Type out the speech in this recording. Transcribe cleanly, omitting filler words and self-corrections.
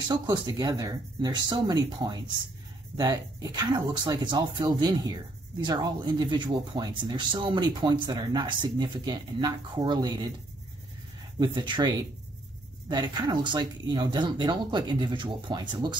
So close together, and there's so many points that it kind of looks like it's all filled in here. These are all individual points, and there's so many points that are not significant and not correlated with the trait that it kind of looks like, you know, they don't look like individual points. It looks